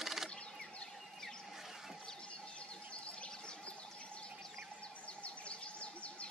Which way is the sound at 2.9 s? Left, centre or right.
Left.